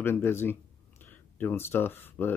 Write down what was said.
I've been busy doing stuff, but